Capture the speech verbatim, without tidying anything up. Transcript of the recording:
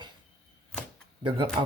The